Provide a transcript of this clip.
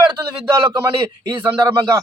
పెడుతుంది విద్యాలోకం అని ఈ సందర్భంగా.